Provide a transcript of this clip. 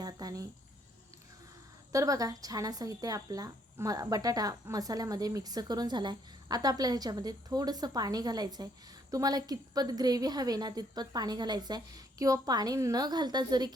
हाताने. तर बघा, छान असा इथे आपला बटाटा मसाल्यामध्ये मिक्स करून झाला आहे. आता आपल्याला ह्याच्यामध्ये थोडंसं पाणी घालायचं आहे. तुम्हाला कितपत ग्रेव्ही हवे ना तितपत पाणी घालायचं आहे, किंवा पाणी न घालता जरी.